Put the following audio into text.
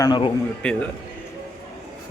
ആണ് റൂം കിട്ടിയത്.